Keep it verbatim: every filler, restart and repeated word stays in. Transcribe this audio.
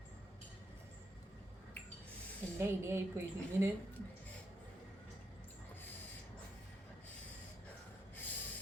എന്റെ ഐഡിയ ആയിപ്പോയി ഇങ്ങനെ.